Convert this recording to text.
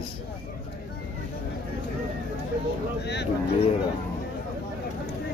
Primeira.